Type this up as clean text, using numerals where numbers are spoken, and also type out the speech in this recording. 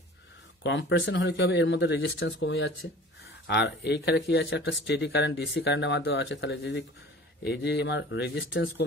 Compression হলে কি হবে? এর মধ্যে রেজিস্ট্যান্স কমে যাচ্ছে। আর এইখানে কি আছে? একটা steady current, DC কারেন্টের মাধ্যমে আছে। তাহলে যদি এই যে আমার রেজিস্ট্যান্স কমে